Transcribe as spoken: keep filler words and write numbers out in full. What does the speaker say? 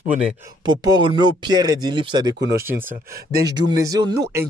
Spune, poporul meu piere din lipsa de cunoștință. Deci Dumnezeu nu